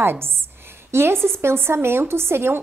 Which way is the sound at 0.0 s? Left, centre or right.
Right.